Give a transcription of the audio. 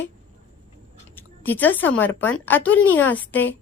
तिचं समर्पण अतुलनीय असते.